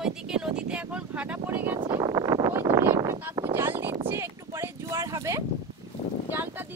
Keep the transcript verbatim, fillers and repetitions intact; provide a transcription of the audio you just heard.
ওইদিকে নদীতে এখন ভাটা পড়ে গেছে, ওই দূরে একটা কাকু জাল দিচ্ছে, একটু পরে জোয়ার হবে। জালটা।